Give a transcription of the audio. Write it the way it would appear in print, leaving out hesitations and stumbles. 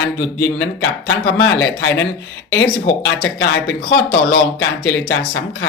หยุดยิงนั้นกับทั้งพม่าและไทยนั้น F-16 อาจจะกลายเป็นข้อต่อรองการเจรจาสำคัญ